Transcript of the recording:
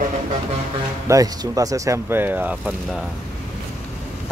Đây, chúng ta sẽ xem về phần.